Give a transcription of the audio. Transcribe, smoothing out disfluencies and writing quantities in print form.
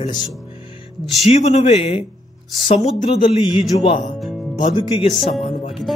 ಬೆಳೆಸು. ಜೀವನವೇ ಸಮುದ್ರದಲ್ಲಿ ಈಜುವ ಬದುಕಿಗೆ ಸಮಾನವಾಗಿದೆ.